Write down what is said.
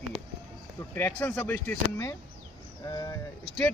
है। तो traction sub station में स्टेट।